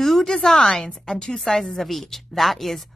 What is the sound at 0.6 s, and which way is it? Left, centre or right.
Speech, left.